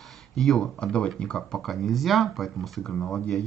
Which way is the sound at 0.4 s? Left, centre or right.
Centre.